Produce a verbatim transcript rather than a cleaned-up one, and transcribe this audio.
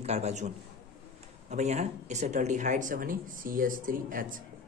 Carbazone. अब यहाँ एसेटल्डिहाइड छ भने CH three H.